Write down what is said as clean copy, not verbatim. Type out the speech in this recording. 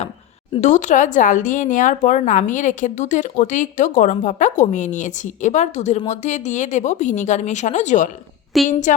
দুধটা জাল দিয়ে নেওয়ার পর নামিয়ে রেখে দুধের অতিরিক্ত গরম ভাবটা কমিয়ে নিয়েছি। এবার দুধের মধ্যে দিয়ে দেব ভিনিগার মেশানো জল। 3 চামচ।